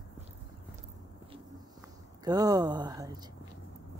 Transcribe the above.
Good.